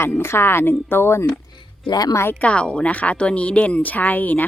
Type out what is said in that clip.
ค่ะ1ต้น และไม้เก่านะคะ ตัวนี้เด่นชัยนะ